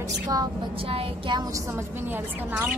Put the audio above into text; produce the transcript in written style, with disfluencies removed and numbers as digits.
इसका बच्चा है क्या, मुझे समझ में नहीं आ रहा इसका नाम।